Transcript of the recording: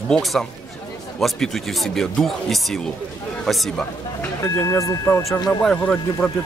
Боксом, воспитывайте в себе дух и силу. Спасибо. Добрый день, меня зовут Павел Чернобай, город Днепропетровск.